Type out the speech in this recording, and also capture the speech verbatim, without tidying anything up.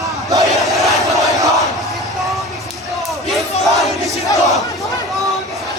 নিষিদ্ধ, নিষিদ্ধ।